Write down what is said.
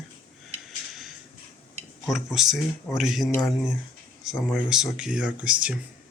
Корпуси оригінальні, самої високої якості.